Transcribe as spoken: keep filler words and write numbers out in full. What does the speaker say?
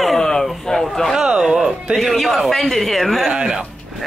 Oh, hold on. Oh, they you, you offended him. Yeah, I know.